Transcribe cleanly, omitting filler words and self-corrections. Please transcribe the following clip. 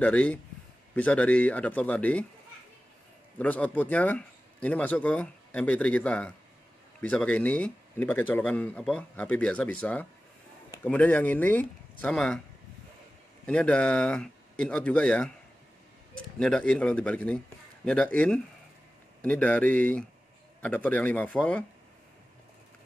Bisa dari adaptor tadi. Terus outputnya ini masuk ke MP3 kita. Bisa pakai ini pakai colokan apa HP biasa bisa. Kemudian yang ini sama. Ini ada in out juga ya. Ini ada in kalau dibalik ini. Ini ada in. Ini dari adaptor yang 5 volt.